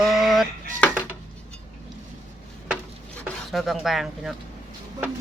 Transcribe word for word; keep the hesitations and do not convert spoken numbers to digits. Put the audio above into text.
ด ซอยบางๆพี่น้อง